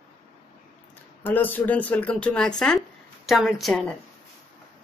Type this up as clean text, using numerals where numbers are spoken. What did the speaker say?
Hello students, welcome to Maths and Tamil channel.